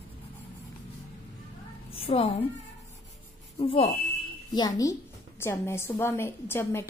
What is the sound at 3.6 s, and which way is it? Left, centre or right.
Speech, left.